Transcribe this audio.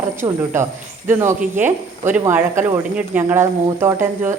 നിറച്ചുണ്ട് കേട്ടോ. ഇത് നോക്കിക്കേ, ഒരു വാഴക്കല ഒടിഞ്ഞിട്ട് ഞങ്ങളത് മൂത്തോട്ടം.